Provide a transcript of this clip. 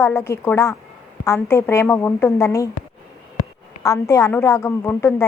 వాళ్ళకి కూడా అంతే ప్రేమ ఉంటుందని, అంతే అనురాగం ఉంటుందని.